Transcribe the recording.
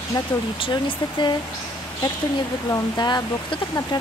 Na to liczył. Niestety tak to nie wygląda, bo kto tak naprawdę